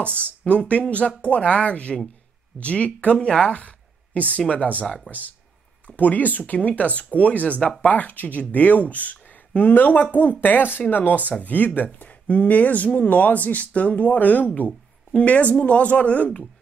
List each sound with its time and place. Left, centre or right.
0.0 s speech: left
5.9 s speech: left